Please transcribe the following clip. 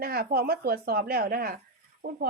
นะคะ พอมาตรวจสอบแล้วนะคะ คุณพ่อ